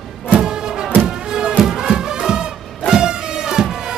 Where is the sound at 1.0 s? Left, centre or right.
Centre.